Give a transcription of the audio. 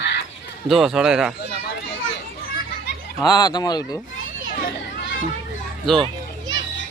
જો સડે રા. હા, તમારું તો જો.